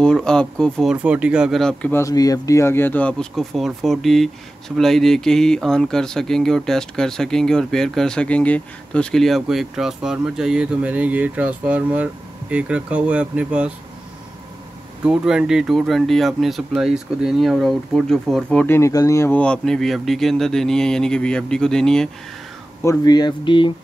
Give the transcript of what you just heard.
और आपको 440 का अगर आपके पास VFD आ गया तो आप उसको 440 सप्लाई दे के ही ऑन कर सकेंगे और टेस्ट कर सकेंगे और रिपेयर कर सकेंगे। तो उसके लिए आपको एक ट्रांसफार्मर चाहिए। तो मैंने ये ट्रांसफार्मर एक रखा हुआ है अपने पास। 220 220 आपने सप्लाई इसको देनी है और आउटपुट जो 440 निकलनी है वो आपने VFD के अंदर देनी है, यानी कि VFD को देनी है। और VFD।